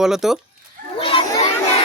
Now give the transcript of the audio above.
বলো তো?